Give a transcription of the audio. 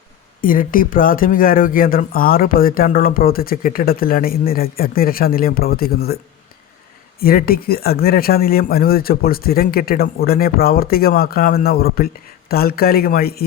ഇരിട്ടി പ്രാഥമികാരോഗ്യ കേന്ദ്രം 6 പതിറ്റാണ്ടോളം പ്രവർത്തിച്ച കെട്ടിടത്തിലാണ് ഇന്ന് അഗ്നിരക്ഷാ നിലയം പ്രവർത്തിക്കുന്നത്. ഇരിട്ടിക്ക് അഗ്നിരക്ഷാ നിലയം അനുവദിച്ചപ്പോൾ സ്ഥിരം കെട്ടിടം ഉടനെ പ്രാവർത്തികമാക്കാമെന്ന ഉറപ്പിൽ താൽക്കാലികമായി ഈ